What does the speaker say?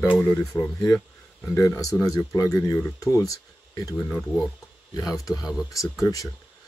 Download it from here, and then as soon as you plug in your tools, it will not work. You have to have a subscription.